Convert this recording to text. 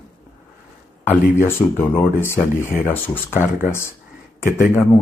Alivia sus dolores y aligera sus cargas, que tengan un